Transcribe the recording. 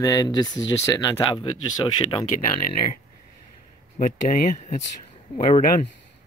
Then this is just sitting on top of it just so shit don't get down in there. But yeah, that's where we're done.